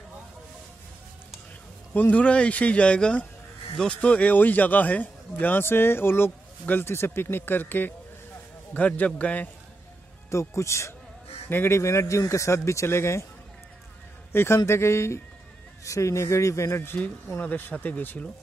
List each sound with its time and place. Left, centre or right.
2.0 s a man's voice: centre
10.3 s speech: left
11.4 s speech: left
14.3 s a man's voice: left
17.4 s a man's voice: left